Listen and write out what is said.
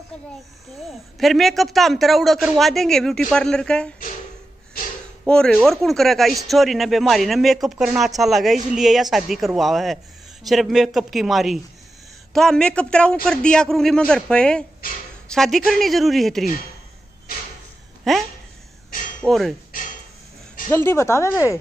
फिर मेकअप तो हम तेरा उड़ा करवा देंगे ब्यूटी पार्लर का। और कौन करेगा? इस छोरी ने, बीमारी ने मेकअप करना अच्छा लगा, इसलिए या शादी करवावा है, सिर्फ मेकअप की मारी। तो आप मेकअप तेरा वो कर दिया करूंगी मैं घर पे। शादी करनी जरूरी है तेरी, हैं? और जल्दी बता बेबे।